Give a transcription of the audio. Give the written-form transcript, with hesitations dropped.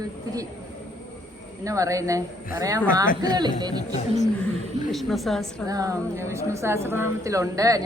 ഒത്തിരി എന്നാ പറയുന്നേ, പറയാൻ വാക്കുകളില്ല എനിക്ക്. വിഷ്ണു സഹസ്രനാമത്തിലുണ്ട്.